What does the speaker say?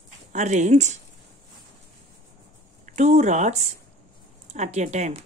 Arrange two rods at a time.